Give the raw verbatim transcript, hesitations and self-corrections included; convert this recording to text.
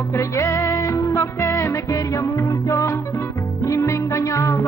Creyendo que me quería mucho y me engañaba.